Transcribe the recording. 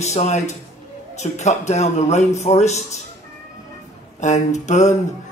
Decide to cut down the rainforest and burn